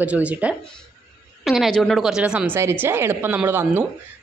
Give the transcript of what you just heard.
ചോദിച്ചിട്ട് അങ്ങനെ അജുവേട്ടനോട് കുറച്ചുകൂടെ സംസാരിച്ച് എളുപ്പം നമ്മൾ വന്നു.